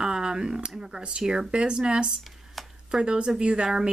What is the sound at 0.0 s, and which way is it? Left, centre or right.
Speech, centre.